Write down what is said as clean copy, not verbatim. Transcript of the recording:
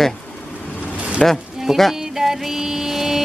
Oke. Udah, buka. Yang Ini dari.